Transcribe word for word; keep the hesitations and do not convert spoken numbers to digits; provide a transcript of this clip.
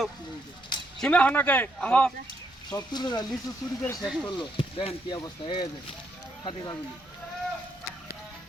সীমা হনাকে আহ। সব চুরি, লিচু চুরি করে শেষ করলো। দেখেন কি অবস্থা, এই যে সাথী বাগুনি।